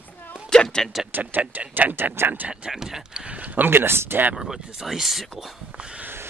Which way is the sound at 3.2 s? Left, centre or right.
Right.